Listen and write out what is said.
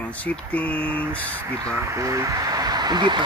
Expensive things, di ba? Or hindi pa.